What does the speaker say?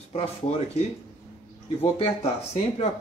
Para fora aqui e vou apertar. Sempre.